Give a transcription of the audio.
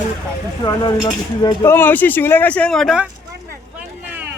पिशवी आल्या, हिला पिशवी द्यायची. हो मावशी, शिवल्या कशा आहेत वाटा?